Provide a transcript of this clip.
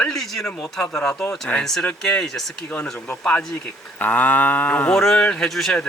말리지는 못하더라도 자연스럽게 이제 습기가 어느 정도 빠지게끔 요거를 해주셔야.